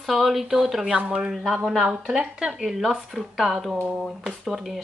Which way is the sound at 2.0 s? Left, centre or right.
Centre.